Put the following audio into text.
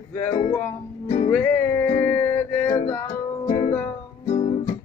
The one reggae down.